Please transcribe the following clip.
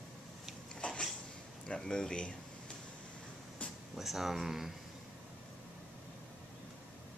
That movie with.